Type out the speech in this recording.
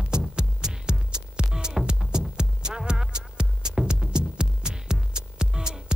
(no speech)